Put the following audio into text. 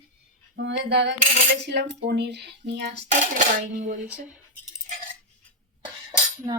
তোমাদের দাদাকে বলেছিলাম পনির নিয়ে আসতে, সে পাইনি বলছে। না।